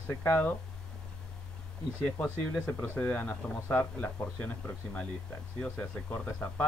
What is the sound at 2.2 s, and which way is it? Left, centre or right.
Speech, left.